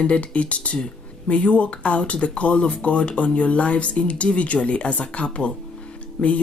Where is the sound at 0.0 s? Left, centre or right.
Left.